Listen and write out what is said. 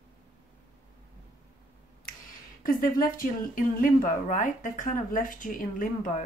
Because they've left you in limbo, right? They've kind of left you in limbo.